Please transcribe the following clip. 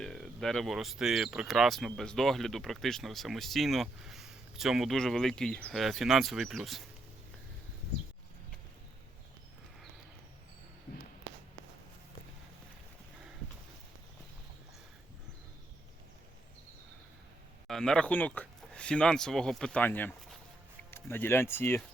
Дерево рости прекрасно, без догляду, практично самостійно. В цьому дуже великий фінансовий плюс. На рахунок фінансового питання на ділянці.